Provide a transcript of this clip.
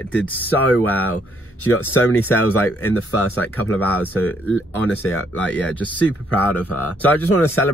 It did so well. She got so many sales like in the first like couple of hours. So honestly, like, yeah, just super proud of her. So I just want to celebrate.